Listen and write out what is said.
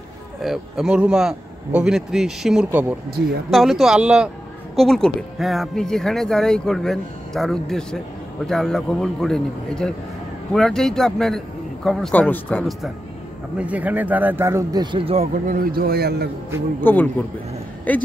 মরহুমা অভিনেত্রী শিমুর কবর। জি, তাহলে তো আল্লাহ কবুল করবে। হ্যাঁ, আপনি যেখানে দাঁড়াই করবেন তার উদ্দেশ্যে ওটা আল্লাহ কবুল করে নেবে। এটা পুরাটাই তো আপনার কবরস্থান। আপনি যেখানে দাঁড়ায় তার উদ্দেশ্যে দোয়া করবেন, ওই দোয়াই আল্লাহ কবুল করবে। এই।